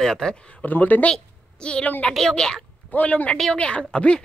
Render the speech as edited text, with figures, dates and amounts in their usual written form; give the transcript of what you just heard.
जाता है और तुम बोलते नहीं ये इल्यूमिनाटी हो गया, वो इल्यूमिनाटी हो गया। अभी।